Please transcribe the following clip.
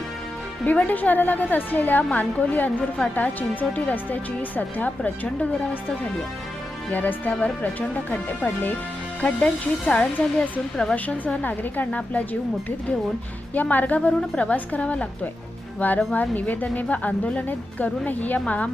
भिवंडी शहरालागत असलेल्या मानकोली अंजूर फाटा चिंचोटी रस्त्याची सध्या प्रचंड दुरावस्था झाली आहे. या रस्त्यावर प्रचंड खड्डे पडले, खड्ड्यांची चाळण झाली असून प्रवाशांसह नागरिकांना आपला जीव मुठीत घेऊन या मार्गावरून प्रवास करावा लागतोय. वारंवार निवेदने व आंदोलने करूनही या.